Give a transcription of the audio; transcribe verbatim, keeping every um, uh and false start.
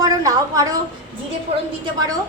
পারো, নাও পারো, জিরে ফোড়ন দিতে পারো।